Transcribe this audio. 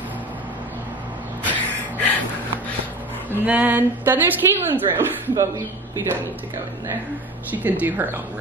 And then there's Caitlin's room, but we don't need to go in there. She can do her own room.